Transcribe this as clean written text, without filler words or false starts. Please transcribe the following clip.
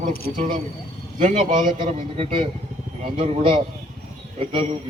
కూడా కూర్చోవడం నిజంగా బాధాకరం. ఎందుకంటే మీరందరూ కూడా పెద్దలు.